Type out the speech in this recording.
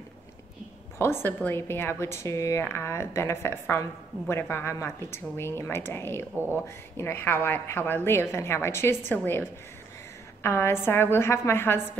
possibly be able to benefit from whatever I might be doing in my day, or, you know, how I live and how I choose to live. So I will have my husband.